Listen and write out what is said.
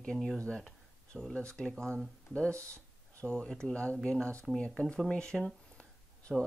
Can use that. So let's click on this. So it will again ask me a confirmation. So